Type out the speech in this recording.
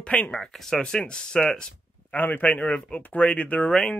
Paint rack. So since Army Painter have upgraded their range,